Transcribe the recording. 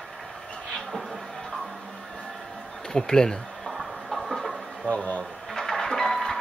Trop pleine. Pas grave.